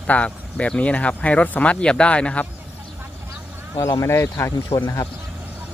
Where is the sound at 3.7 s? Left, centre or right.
Left.